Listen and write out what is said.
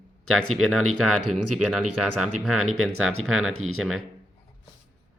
จาก 11 นาฬิกาถึง 11 นาฬิกา35 นี่เป็น 35 นาทีใช่ไหม